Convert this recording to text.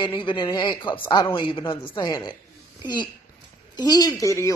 even in handcuffs. I don't even understand it. He video.